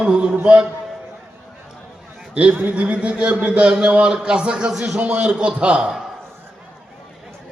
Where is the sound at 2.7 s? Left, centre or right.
Right.